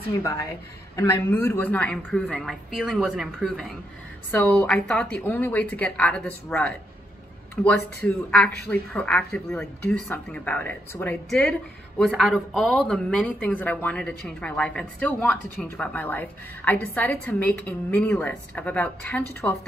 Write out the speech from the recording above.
Me by, and my mood was not improving. My feeling wasn't improving. So I thought the only way to get out of this rut was to actually proactively do something about it. So what I did was, out of all the many things that I wanted to change my life and still want to change about my life, I decided to make a mini list of about 10 to 12